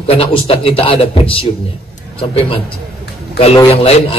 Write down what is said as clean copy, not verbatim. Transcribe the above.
Karena ustadz ini tak ada pensiunnya sampai mati. Kalau yang lain.